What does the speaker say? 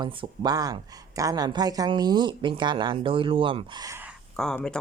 วันศุกร์บ้าง การอ่านไพ่ครั้งนี้เป็นการอ่านโดยรวม ก็ไม่ต้อง